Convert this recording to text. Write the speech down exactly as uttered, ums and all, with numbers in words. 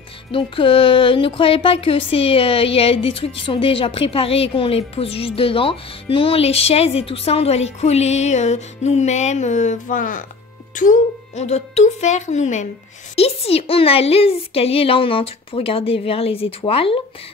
Donc euh, ne croyez pas que c'est, euh, y a des trucs qui sont déjà préparés et qu'on les pose juste dedans. Non, les chaises et tout ça, on doit les coller euh, nous-mêmes. Enfin, tout, on doit tout faire nous-mêmes. Ici, on a les escaliers. Là, on a un truc pour regarder vers les étoiles.